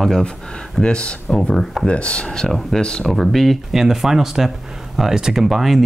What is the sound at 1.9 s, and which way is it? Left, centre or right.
Speech, left.